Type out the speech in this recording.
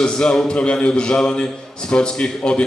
Za upravljanje i održavanje sportskih objekata.